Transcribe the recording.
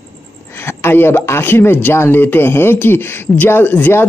आइए अब आखिर में जान लेते हैं कि ज़्यादा।